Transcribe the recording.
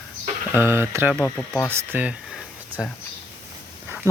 Треба попасти в це.